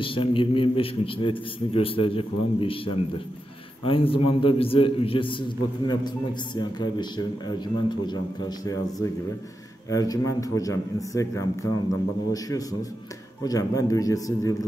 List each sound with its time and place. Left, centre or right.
0.0 s a man's voice: centre